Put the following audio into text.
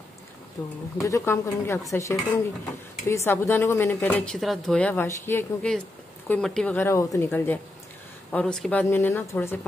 तो जो जो काम करूँगी आपके साथ शेयर करूँगी। तो ये साबूदाने को मैंने पहले अच्छी तरह धोया, वाश किया, क्योंकि कोई मट्टी वगैरह हो तो निकल जाए। और उसके बाद मैंने ना थोड़े से।